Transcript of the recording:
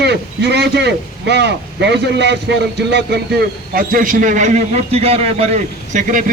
ఈరోజు మా Bahujan lawyers forum జిల్లా కమిటీ అధ్యక్షులు వైవి మూర్తి గారు, మరి సెక్రటరీ.